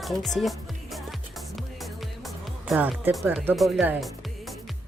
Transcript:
В кінці. Так, тепер додаємо.